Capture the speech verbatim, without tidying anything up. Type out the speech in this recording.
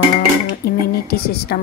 Immunity system.